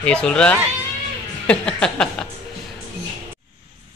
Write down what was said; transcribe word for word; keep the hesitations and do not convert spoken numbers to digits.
ஏய் சொல்கிறா.